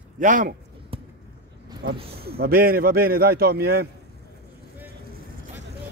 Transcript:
Andiamo. Va bene, dai Tommy, eh.